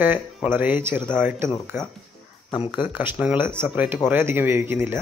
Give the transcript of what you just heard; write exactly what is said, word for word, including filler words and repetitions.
വളരെ ചെറുതായിട്ട് നുറുക്കുക. നമുക്ക് കഷ്ണങ്ങൾ സെപ്പറേറ്റ് കുറേ അധികം വേവിക്കുന്നില്ല.